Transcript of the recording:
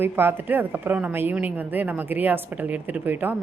போய் பார்த்துட்டு அதுக்கப்புறம் நம்ம ஈவினிங் வந்து நம்ம கிரி ஹாஸ்பிட்டல் எடுத்துகிட்டு போயிட்டோம்.